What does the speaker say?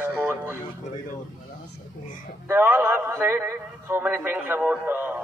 Sports. They all have said so many things about.